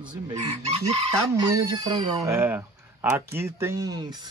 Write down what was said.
kg. Né? Que tamanho de frangão, né? É. Aqui tem